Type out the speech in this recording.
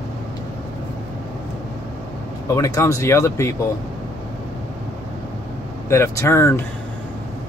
But when it comes to the other people that have turned